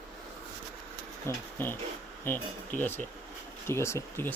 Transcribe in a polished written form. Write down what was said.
হ্যাঁ হ্যাঁ হ্যাঁ, ঠিক আছে, ঠিক আছে, ঠিক আছে।